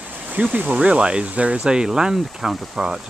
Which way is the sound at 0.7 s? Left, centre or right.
Centre.